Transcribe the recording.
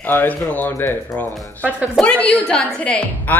It's been a long day for all of us. What have you done today?